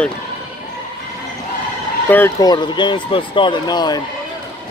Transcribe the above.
Third quarter. The game's supposed to start at 9.